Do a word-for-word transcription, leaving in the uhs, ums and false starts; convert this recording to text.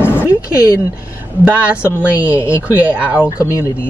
We can buy some land and create our own community.